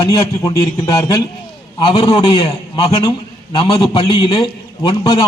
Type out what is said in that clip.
பணியாற்றிக் கொண்டிருக்கின்றார்கள். அவர்களுடைய மகனும் நமது பள்ளியிலே 9ஆம்.